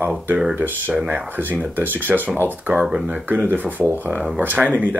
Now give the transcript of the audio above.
Auteur. Dus nou ja, gezien het succes van Altered Carbon kunnen de vervolgen waarschijnlijk niet.